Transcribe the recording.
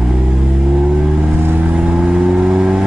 (no speech)